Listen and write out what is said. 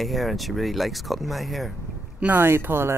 Hair and she really likes cutting my hair. Now, Paula.